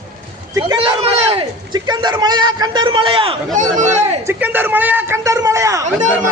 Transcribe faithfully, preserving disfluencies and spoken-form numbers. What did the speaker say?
சிக்கந்தர் மலை, சிக்கந்தர் மலையா, கந்தர் மலையா? சிக்கந்தர் மலையா, கந்தர் மலையா?